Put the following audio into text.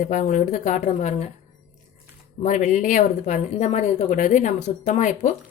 பாருங்க, உங்களுக்கு எடுத்து காட்டுறேன் பாருங்கள். இந்த மாதிரி வெள்ளையாக வருது பாருங்கள். இந்த மாதிரி இருக்கக்கூடாது. நம்ம சுத்தமாக இப்போது.